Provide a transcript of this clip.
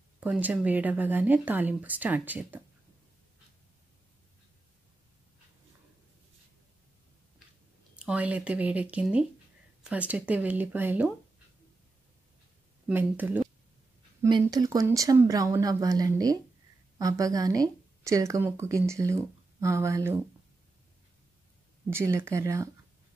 కొంచెం వేడవ్వగానే తాలింపు స్టార్ట్ చేద్దాం. ఆయిల్ అయితే వేడెక్కింది. ఫస్ట్ అయితే వెల్లిపాయలు, మెంతులు కొంచెం బ్రౌన్ అవ్వాలండి. అవ్వగానే చిలక ముక్కు గింజలు, ఆవాలు, జీలకర్ర.